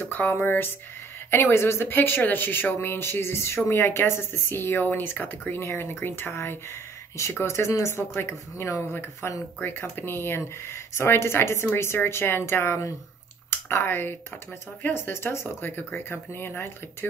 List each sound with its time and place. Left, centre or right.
0.0 s speech: left
9.6 s speech: left